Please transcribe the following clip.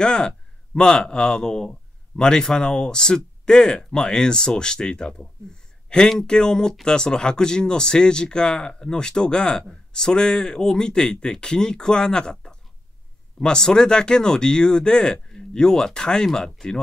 が、まあ、マリファナを吸って、まあ、演奏していたと。偏見を持ったその白人の政治家の人が、それを見ていて気に食わなかったと。まあ、それだけの理由で、要は大麻っていうのは